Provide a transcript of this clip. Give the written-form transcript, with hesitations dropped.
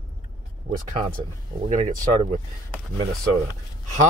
Wisconsin. We're going to get started with Minnesota.